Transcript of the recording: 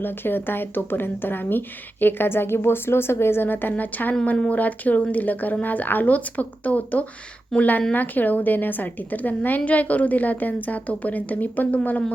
खेळत आहेत तोपर्यंत आम्ही एका जागी बसलो सगळेजण, त्यांना छान मनमुराद खेळून दिलं, कारण आज आलोच फक्त होतो मुलांना खेळवू देण्यासाठी, तर त्यांना एन्जॉय करू दिला त्यांचा. तोपर्यंत मी पण तुम्हाला.